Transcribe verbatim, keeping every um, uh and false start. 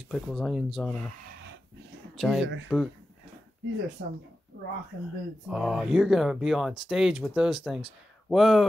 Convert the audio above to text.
Pickles, onions on a giant are- boot. These are some rockin' boots. Oh, you're gonna be on stage with those things. Whoa.